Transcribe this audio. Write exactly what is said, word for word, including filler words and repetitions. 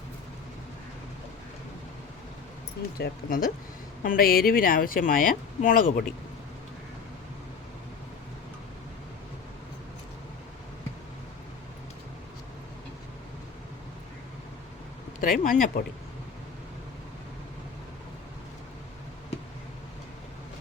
ചേർക്കുന്നത് നമ്മുടെ എരിവിനാവശ്യമായ മുളക് പൊടി. ഇത്രയും മഞ്ഞൾപ്പൊടി.